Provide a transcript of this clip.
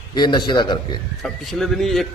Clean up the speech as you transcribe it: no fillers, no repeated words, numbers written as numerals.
ایہہ نشے دا کر کے۔ پچھلے دنی اک۔